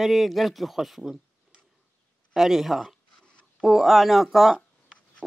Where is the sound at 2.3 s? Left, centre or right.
Centre.